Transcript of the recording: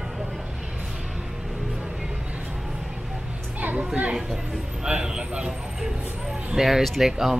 There is like